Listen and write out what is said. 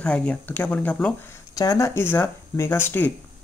दिखाया गया। तो क्या बोलेंगे आप लोग? China is a mega state.